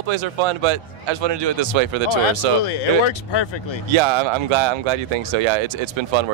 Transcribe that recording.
Plays are fun, but I just want to do it this way for the tour. Absolutely. So it works perfectly. Yeah, I'm glad you think so. Yeah, it's been fun.